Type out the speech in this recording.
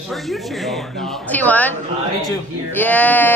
Who are you cheering for? T1. Me too. Yay!